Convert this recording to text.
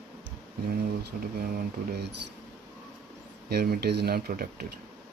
Also depend on 2 days. Your meter is not protected.